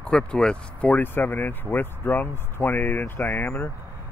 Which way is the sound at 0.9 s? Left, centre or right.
Left.